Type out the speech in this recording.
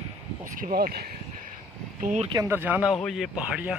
उसके बाद तूर के अंदर जाना हो, ये पहाड़ियाँ।